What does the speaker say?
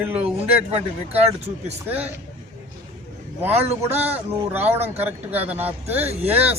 వీళ్ళు ఉండేటువంటి రికార్డు చూపిస్తే వాళ్ళు కూడా నువ్వు రావడం కరెక్ట్ కాదని ఆపితే ఏ.